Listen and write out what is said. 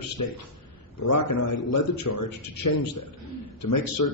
State. Barack and I led the charge to change that, to make certain.